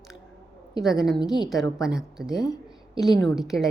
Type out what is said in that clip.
ಇವಾಗ ನಮಗೆ ಈ ಥರ ಓಪನ್ ಆಗ್ತದೆ. ಇಲ್ಲಿ ನೋಡಿ, ಕೆಳಗೆ.